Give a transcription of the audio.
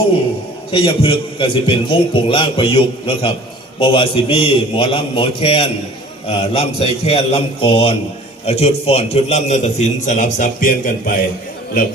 งชัยพฤกษ์ก็สิเป็นวงโป่งล่างประยุกต์นะครับบ่ว่าสิมีหมอลำหมอแคน ลำใส่แคนลำกร ชุดฟ้อนชุดลำนาฏศิลป์สลับสับเปลี่ยนกันไปแล้ว